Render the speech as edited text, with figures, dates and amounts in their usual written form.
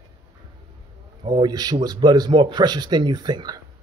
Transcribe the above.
Oh, Yeshua's blood is more precious than you think.